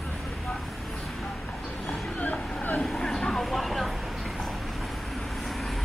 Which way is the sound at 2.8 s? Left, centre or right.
Centre.